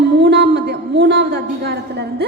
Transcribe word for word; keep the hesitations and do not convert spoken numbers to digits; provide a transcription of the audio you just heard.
மூணாம் அதி- மூணாவது அதிகாரத்திலிருந்து.